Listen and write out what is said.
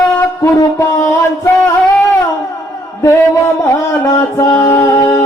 कुरूपांचा देवमानाचा.